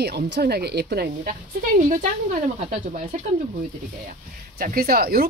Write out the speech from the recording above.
엄청나게 예쁜 아이입니다. 사장님 이거 작은 거 하나만 갖다 줘봐요. 색감 좀 보여드리게요. 자, 그래서 요렇게.